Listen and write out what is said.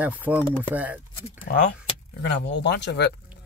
Have fun with that. Well, you're going to have a whole bunch of it.